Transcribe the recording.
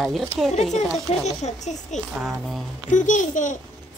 이렇게 또 얘기를 그렇죠. 그렇게 하시더라고요. 겹칠 수도 있어요. 아, 네. 그게 이제.